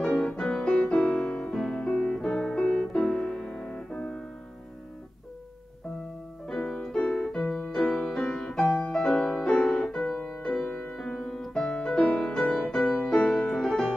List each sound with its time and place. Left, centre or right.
0.0 s music: centre
6.4 s piano: centre
6.9 s music: centre